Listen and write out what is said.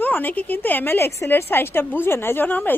অনেকে কিন্তু M L XL এর সাইজটা বুঝে না, এই জন্য আমরা।